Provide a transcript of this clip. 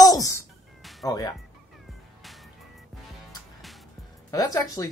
Oh, yeah. Now that's actually